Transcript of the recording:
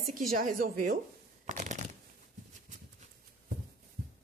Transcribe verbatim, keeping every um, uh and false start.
Que já resolveu.